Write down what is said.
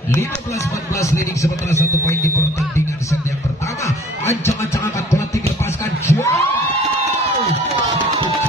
15-14 leading sementara 1 poin di pertandingan set yang pertama. Ancang-ancang angkat bola tinggi, lepaskan jauh.